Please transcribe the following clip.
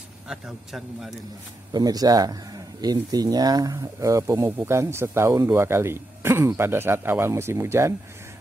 Ada hujan kemarin, Pak. Pemirsa, intinya pemupukan setahun dua kali. Pada saat awal musim hujan.